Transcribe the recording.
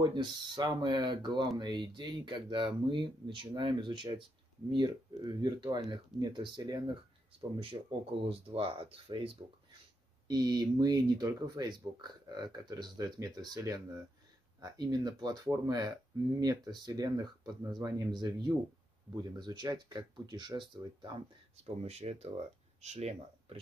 Сегодня самый главный день, когда мы начинаем изучать мир виртуальных метавселенных с помощью Oculus 2 от Facebook. И мы не только Facebook, который создает метавселенную, а именно платформы метавселенных под названием The View будем изучать, как путешествовать там с помощью этого шлема.